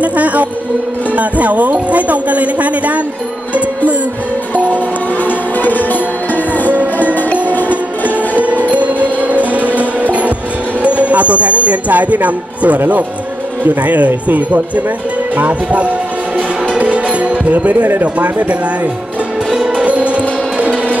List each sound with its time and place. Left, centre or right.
0.0 s music: right
1.1 s speech: right
5.2 s music: left
8.4 s music: right
10.8 s speech: right
16.3 s music: right
18.0 s speech: right
19.8 s music: right